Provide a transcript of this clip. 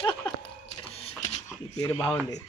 ఈ పేరు బాగుంది.